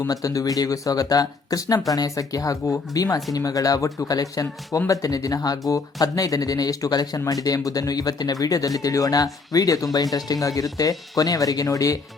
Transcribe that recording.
ಮತ್ತೊಂದು ವಿಡಿಯೋಗೆ ಸ್ವಾಗತ. ಕೃಷ್ಣ ಪ್ರಣಯ ಸಖಿ ಹಾಗೂ ಭೀಮಾ ಸಿನಿಮಾಗಳ ಒಟ್ಟು ಕಲೆಕ್ಷನ್ 9ನೇ ದಿನ ಹಾಗೂ 15ನೇ ದಿನ ಎಷ್ಟು ಕಲೆಕ್ಷನ್ ಮಾಡಿದೆ ಎಂಬುದನ್ನು ಇವತ್ತಿನ ವಿಡಿಯೋದಲ್ಲಿ ತಿಳಿಯೋಣ. ವಿಡಿಯೋ ತುಂಬಾ ಇಂಟ್ರೆಸ್ಟಿಂಗ್ ಆಗಿರುತ್ತೆ, ಕೊನೆಯವರೆಗೆ ನೋಡಿ.